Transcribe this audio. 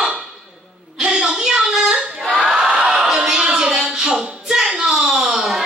很荣耀呢？有没有觉得好赞哦？